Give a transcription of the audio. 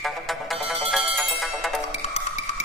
(no speech)